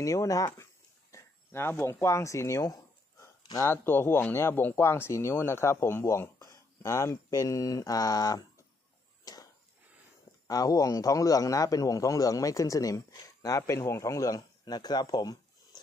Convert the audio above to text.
นิ้วนะฮะ นะบ่วงกว้าง4 นิ้ว นะตัวห่วงเนี้ยบ่วงกว้าง4 นิ้วนะครับผมบ่วง นะเป็น ห่วงท้องเหลืองนะเป็นห่วงท้องเหลืองไม่ขึ้นสนิมนะเป็นห่วงท้องเหลืองนะครับผม